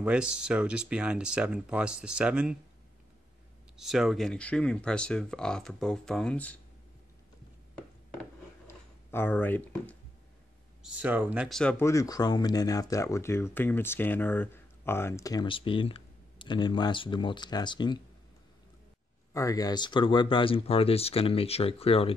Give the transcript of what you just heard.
List, so just behind the 7 Plus, the 7. So again, extremely impressive for both phones. Alright, so next up we'll do Chrome, and then after that we'll do fingerprint scanner on camera speed, and then last we'll do multitasking. Alright guys, for the web browsing part of this, gonna make sure I clear all the